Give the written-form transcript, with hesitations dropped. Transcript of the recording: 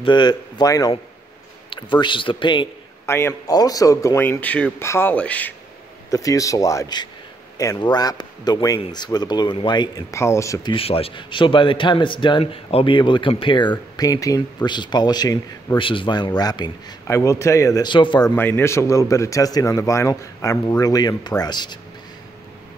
The vinyl versus the paint. I am also going to polish the fuselage and wrap the wings with a blue and white and polish the fuselage. So by the time it's done, I'll be able to compare painting versus polishing versus vinyl wrapping. I will tell you that so far, my initial little bit of testing on the vinyl, I'm really impressed.